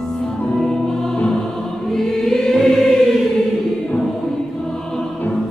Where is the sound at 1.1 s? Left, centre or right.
Centre.